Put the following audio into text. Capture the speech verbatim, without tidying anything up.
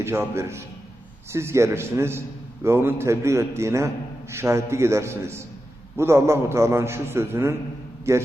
Cevap verir. Siz gelirsiniz ve onun tebliğ ettiğine şahitlik edersiniz. Bu da Allahu Teala'nın şu sözünün.